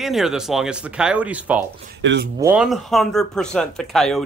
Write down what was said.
Being here this long, it's the coyote's fault. It is 100% the coyote.